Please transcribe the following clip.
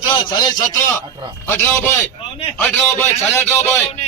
17, 17.5, 18 रुपये, 18 रुपये, 18.5 रुपये.